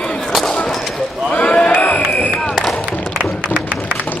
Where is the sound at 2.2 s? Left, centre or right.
Left.